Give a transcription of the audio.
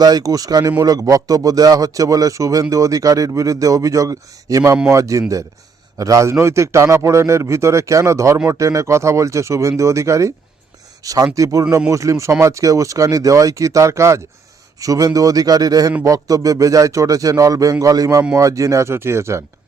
সাম্প্রদায়িক উস্কানিমূলক বক্তব্য দেওয়া হচ্ছে বলে শুভেন্দু অধিকারীর বিরুদ্ধে অভিযোগ ইমাম মুয়াজ্জিনদের। রাজনৈতিক টানাপোড়েনের ভিতরে কেন ধর্ম টেনে কথা বলছে শুভেন্দু অধিকারী? শান্তিপূর্ণ মুসলিম সমাজকে উস্কানি দেওয়াই কি তার কাজ? শুভেন্দু অধিকারীর এহেন বক্তব্যে বেজায় চটেছেন অল বেঙ্গল ইমাম মুয়াজ্জিন অ্যাসোসিয়েশন।